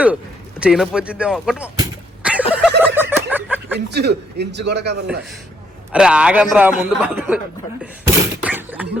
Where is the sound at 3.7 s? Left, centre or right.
Right.